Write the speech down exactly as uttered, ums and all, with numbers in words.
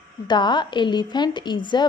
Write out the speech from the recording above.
The elephant is a.